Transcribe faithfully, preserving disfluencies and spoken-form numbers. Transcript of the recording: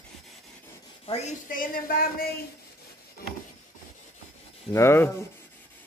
Are you standing by me? No. No.